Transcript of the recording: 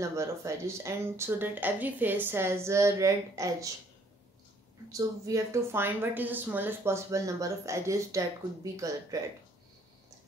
Number of edges, and so that every face has a red edge. So we have to find what is the smallest possible number of edges that could be colored red.